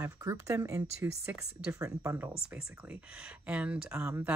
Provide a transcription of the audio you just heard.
I've grouped them into 6 different bundles, basically. And